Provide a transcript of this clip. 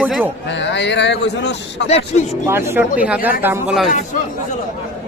হ্যাঁ, এর আগে কইছিল। 65,000 দাম বলা হয়েছে।